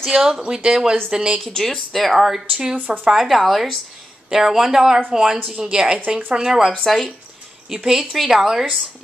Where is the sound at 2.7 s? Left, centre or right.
Right.